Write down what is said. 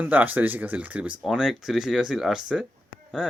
কিন্তু আসছে Rishika silk three piece, অনেক ঋষিকা সিল্ক আসছে। হ্যাঁ।